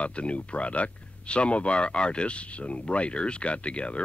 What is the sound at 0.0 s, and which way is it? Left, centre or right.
Speech, left.